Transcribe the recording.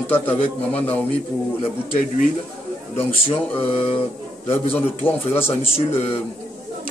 Contact avec Maman Naomi pour les bouteilles d'huile d'onction. Vous avez besoin de trois, on fera ça sur le.